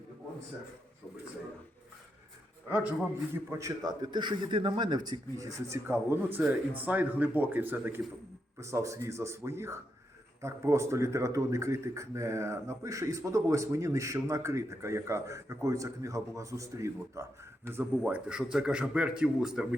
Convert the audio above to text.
Віконце, щоб це я. Раджу вам її прочитати. Те, що єдине мене в цій книзі зацікавило, ну, це інсайт глибокий, все-таки писав свій за своїх. Так просто літературний критик не напише. І сподобалась мені нищівна критика, якою ця книга була зустрінута. Не забувайте, що це каже Берті Вустер. Ми